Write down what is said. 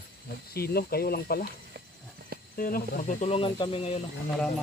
Sino? Kayo lang pala. So yun, no, magtutulungan kami ngayon, no, para.